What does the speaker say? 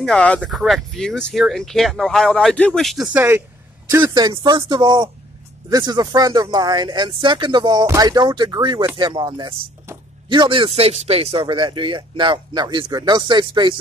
The correct views here in Canton, Ohio. Now, I do wish to say two things. First of all, this is a friend of mine, and second of all, I don't agree with him on this. You don't need a safe space over that, do you? No, no, he's good. No safe space.